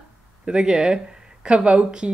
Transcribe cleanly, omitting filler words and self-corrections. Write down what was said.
To takie kawałki.